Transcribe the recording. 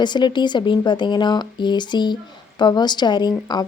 Facilities அப்படின்னு பார்த்தீங்கன்னா AC, power steering.